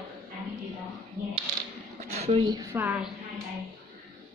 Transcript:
Free Fire.